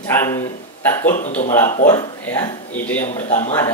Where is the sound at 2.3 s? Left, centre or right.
Centre.